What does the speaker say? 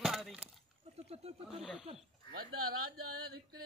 وڏا راجا آهن هڪڙي.